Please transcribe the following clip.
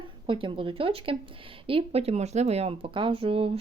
Потім будуть очки, і потім, можливо, я вам покажу.